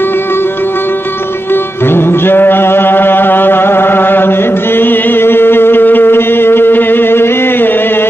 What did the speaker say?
من جان.